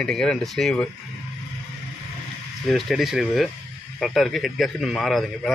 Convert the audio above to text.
ரெண்டு sleeve steady sleeve கரெக்டாக இருக்குது. Head gasket மாறாதுங்க.